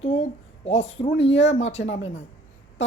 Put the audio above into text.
অস্ত্র নিয়ে মাঠে নামে নাই।